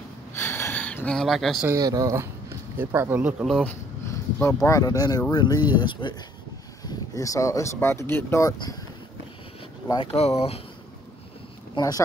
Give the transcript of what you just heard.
Man, like I said, it probably look a little brighter than it really is, but it's about to get dark. Like when I shot.